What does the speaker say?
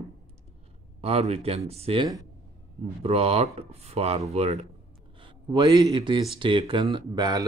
or we can say brought forward. Why it is taken balance?